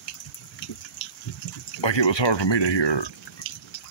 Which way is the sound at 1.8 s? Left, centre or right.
Left.